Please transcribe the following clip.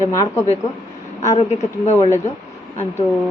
ಮಾಡ್ಕೋಬೇಕು, ಆರೋಗ್ಯಕ್ಕೆ ತುಂಬ ಒಳ್ಳೆಯದು ಅಂತೂ.